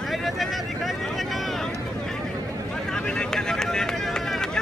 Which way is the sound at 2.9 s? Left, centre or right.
Centre.